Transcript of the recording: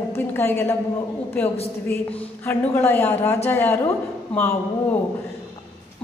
ಉಪ್ಪಿನಕಾಯಿಗೆಲ್ಲ ಉಪಯೋಗಿಸ್ತೀವಿ. ಹಣ್ಣುಗಳ ರಾಜ ಯಾರು? ಮಾವು.